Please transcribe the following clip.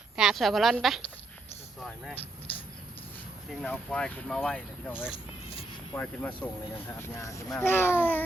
ไปหาบซอยพอลอนไป ซอยแม่ จึงเอาควายขึ้นมาไว้เลยพี่น้องเอ้ย ควายขึ้นมาส่งเลยยังหาบหญ้าขึ้นมา